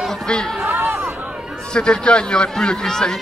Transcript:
Compris. Si c'était le cas, il n'y aurait plus de crise sanitaire.